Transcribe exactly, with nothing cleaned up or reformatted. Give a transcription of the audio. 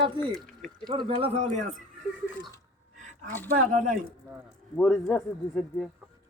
আছি, তোর বেলা খাওয়ালি আছে, আব্বা এটা নাই। মরিচ আছে দুই সাইড দিয়ে।